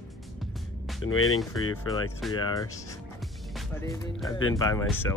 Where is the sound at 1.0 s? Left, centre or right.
Left.